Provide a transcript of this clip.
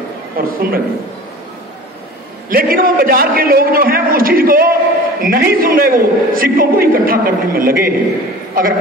और सुन रहे हैं। लेकिन वो बाजार के लोग जो हैं वो उस चीज को नहीं सुन रहे, वो सिक्कों को इकट्ठा करने में लगे हैं। अगर।